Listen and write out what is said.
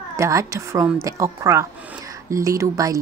dirt from the okra little by